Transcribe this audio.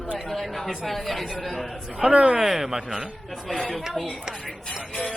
카레 맛이 나네?